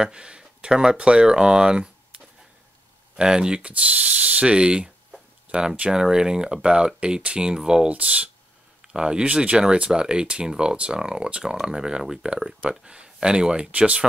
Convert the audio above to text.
Turn my player on, and you can see that I'm generating about 18 volts. Usually generates about 18 volts. I don't know what's going on. Maybe I got a weak battery. But anyway, just from